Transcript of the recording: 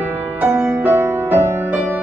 (no speech)